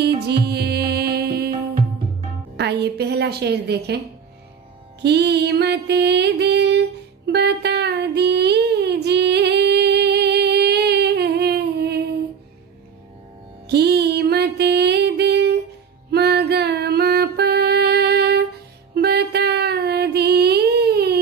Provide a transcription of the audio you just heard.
दीजिए। आइए पहला शेर देखें। कीमते दिल बता दीजिए, कीमते दिल मगम प बता।